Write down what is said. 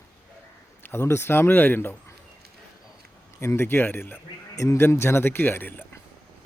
അതുകൊണ്ട് ഇസ്ലാമിന് കാര്യമുണ്ടാവും, ഇന്ത്യക്ക് കാര്യമില്ല, ഇന്ത്യൻ ജനതയ്ക്ക് കാര്യമില്ല.